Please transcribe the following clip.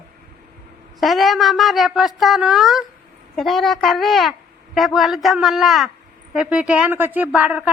సరే మామ, రేపు వస్తాను. సరే రే కర్రీ, రేపు కలుద్దాం మళ్ళా. రేపు ఈ టైంకి వచ్చి బార్డర్.